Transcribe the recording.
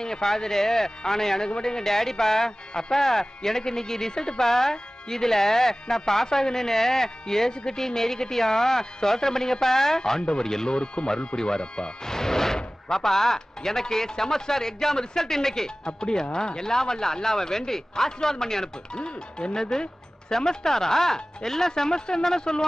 எங்க ஃபாதரு, ஆனா எனக்கு மட்டும் எங்க டேடிப்பா. அப்பா, எனக்கு இன்னைக்கு ரிசல்ட்பா. இதுல நான் பாஸ் ஆகணும்னு ஏசுக்கிட்டியும் மேரி கிட்டியும் சோத்திரம் பண்ணீங்கப்பா. ஆண்டவர் எல்லோருக்கும் அருள் புரிவார் அப்பா. பாப்பா, எனக்கு semester exam result இன்னைக்கு. அப்படியா? எல்லாம் வல்ல அல்லாவை வேண்டி ஆசீர்வாதம் பண்ணி அனுப்பு. என்னது செமஸ்டரா? எல்லாம் செமஸ்டர் தானே சொல்லுவாங்க.